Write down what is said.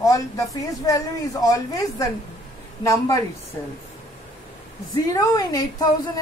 All the face value is always the number itself. 0 in 8000.